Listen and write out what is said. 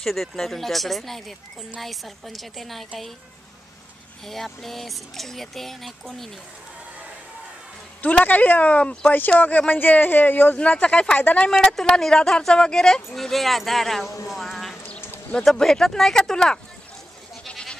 लक्ष देत नाही तुमच्याकडे? कोण लक्षच नाही देत कोण नाही, सरपंच ते नाही काही, हे आपले सचिव येते नाही, कोणी नाही. तुला काही पैसे वगैरे म्हणजे हे योजनाचा काही फायदा नाही मिळत तुला निराधारचा वगैरे? निरे आधार. मग तर भेटत नाही का तुला?